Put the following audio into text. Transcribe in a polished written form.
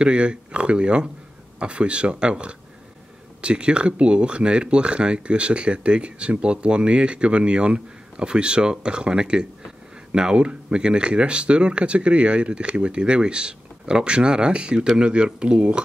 Categorïau chwilio a phwyso ewch. Ticiwch y blwch neu'r blychau gysylltiedig sy'n bodloni eich gofynion a phwyso ychwanegu. Nawr, mae gennych chi restr o'r categorïau rydych chi wedi ddewis. Yr opsiwn arall yw defnyddio'r blwch.